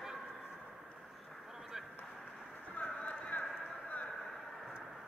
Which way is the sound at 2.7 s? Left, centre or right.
Left.